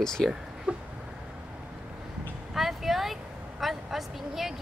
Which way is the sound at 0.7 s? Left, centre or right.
Right.